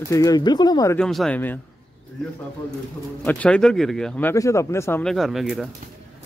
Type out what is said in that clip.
ठीक है, बिल्कुल हमारे जो हमसाए में है। ये साथ। अच्छा, इधर गिर गया। मैं कहा शायद अपने सामने घर में गिरा।